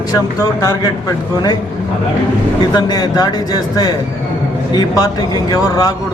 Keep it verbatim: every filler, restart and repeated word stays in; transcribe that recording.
లక్ష్యంతో టార్గెట్ పెట్టుకొని ఇతన్ని దాడి చేస్తే ఈ పార్టీకి ఇంకెవరు రాకూడదు.